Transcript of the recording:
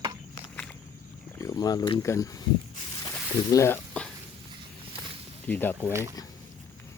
เดี๋ยวมาลุ้นกัน ถึงแล้ว ที่ดักไว้